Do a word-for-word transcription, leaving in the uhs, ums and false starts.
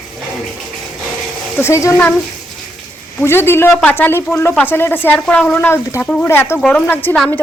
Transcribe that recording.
তো সেই জন্য আমি পুজো দিল, পাঁচালি পড়লো, পাঁচালিটা শেয়ার করা হলো না। ওই ঠাকুর ঘরে এত গরম লাগছিল, আমি।